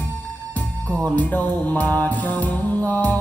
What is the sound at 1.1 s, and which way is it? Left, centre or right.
Music, left.